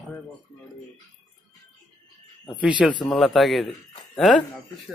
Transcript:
Officials మళ్ళా తాగేది.